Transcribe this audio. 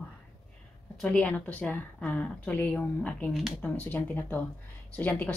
Actually, ano to siya, actually yung aking itong estudyante na to, estudyante ko.